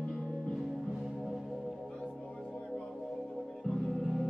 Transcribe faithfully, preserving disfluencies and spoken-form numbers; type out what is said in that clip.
To jest moment mojego.